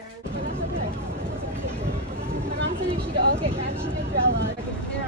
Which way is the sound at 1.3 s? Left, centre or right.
Centre.